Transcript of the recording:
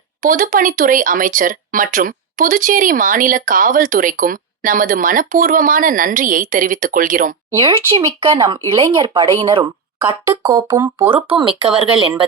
பொதுப்பணித்துறை அமைச்சர் மற்றும் புதுச்சேரி மாநில காவல்துறைக்கும் நமது மனப்பூர்வமான நன்றியை தெரிவித்துக் கொள்கிறோம். எழுச்சி மிக்க நம் இளைஞர் படையினரும் கட்டுக்கோப்பும் பொறுப்பும் மிக்கவர்கள் என்பதை.